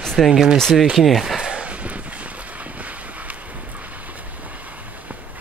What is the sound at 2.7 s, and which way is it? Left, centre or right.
Vehicle, right.